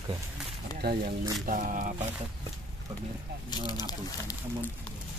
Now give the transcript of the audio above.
Ada yang minta apa mengabulkan.